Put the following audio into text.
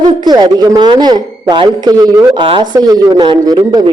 அளவுக்கு அதிகமான வாழ்க்கையையோ ஆசையையோ நான் விரும்பவில்லை.